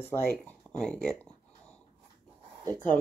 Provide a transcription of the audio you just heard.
Like, let me get, it comes.